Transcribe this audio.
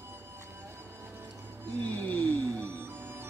Ih.